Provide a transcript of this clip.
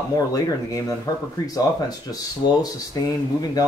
More later in the game. Then Harper Creek's offense just slow, sustained, moving down.